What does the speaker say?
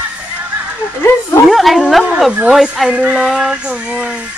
This is so Yeah, I love her voice. I love her voice.